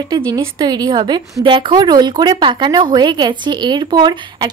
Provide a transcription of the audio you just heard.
একটা জিনিস তৈরি হবে। দেখো রোল করে পাকানো হয়ে গেছে। এরপর।